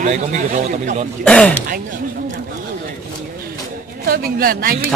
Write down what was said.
Đây có micro tao bình luận. Thôi bình luận anh.